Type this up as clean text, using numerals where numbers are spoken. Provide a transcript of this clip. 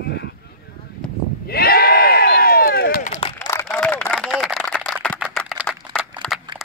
Brawo!